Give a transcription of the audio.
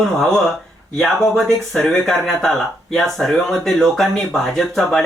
व्हावं याबाबत एक सर्वे करण्यात आला. या सर्वेमध्ये लोकांनी भाजपचा.